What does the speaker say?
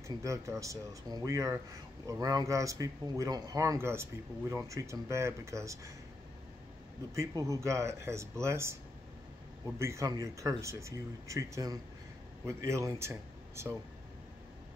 Conduct ourselves. When we are around God's people, we don't harm God's people. We don't treat them bad, because the people who God has blessed will become your curse if you treat them with ill intent. So